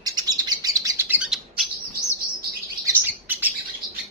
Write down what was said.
(no speech)